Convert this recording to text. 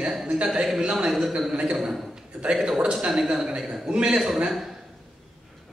இன்னைக்கு தான் தயக்கம் இல்லாமல் நான் இருந்திருக்கேன்னு நினைக்கிறேன். நான் என் தயக்கத்தை உடச்சிட்டேன் இன்னைக்கு தான் நினைக்கிறேன். உண்மையிலேயே சொல்கிறேன்.